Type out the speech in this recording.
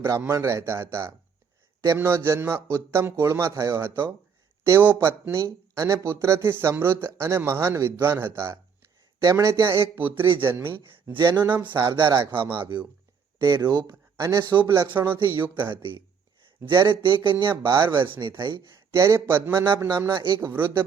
બ્રાહ્મણ રહેતા હતા. તેમનો જન્મ ઉત્તમ કુળમાં થયો હતો. તેઓ પત્ની અને પુત્રથી સમૃદ્ધ અને મહાન વિદ્વાન હતા. તેમણે ત્યાં એક પુત્રી જન્મી, જેનું નામ શારદા રાખવામાં આવ્યું. તે રૂપ અને શુભ લક્ષણોથી યુક્ત હતી. જ્યારે તે કન્યા 12 વર્ષની થઈ ત્યારે પદ્મનાભ નામના એક વૃદ્ધ